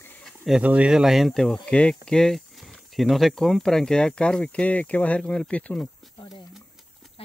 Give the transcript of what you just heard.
Eso dice la gente, vos, que si no se compran, queda caro, ¿y qué va a hacer con el pisto uno? Por eso.